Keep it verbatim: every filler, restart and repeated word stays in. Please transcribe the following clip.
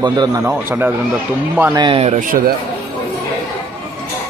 ಬಂದಿರೋದು ನಾನು. ಸಂಡೇ ಆದ್ರಿಂದ ತುಂಬಾ ರಶ್ ಇದೆ.